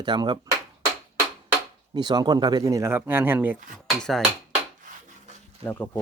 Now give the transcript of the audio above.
ประจำครับ มีสองคนครับเฮ็ดอยู่นี่แหละครับ งาน handmade ดีไซน์ แล้วก็ผม